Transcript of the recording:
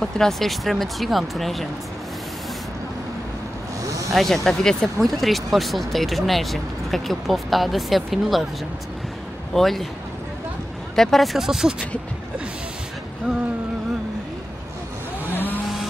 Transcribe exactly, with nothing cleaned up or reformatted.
Continua a ser extremamente gigante, né, gente? Ai, gente, a vida é sempre muito triste para os solteiros, né, gente? Porque aqui o povo está a sempre in love, gente. Olha, até parece que eu sou solteira. Ai.